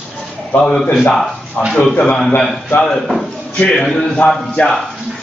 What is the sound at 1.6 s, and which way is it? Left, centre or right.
Speech, centre.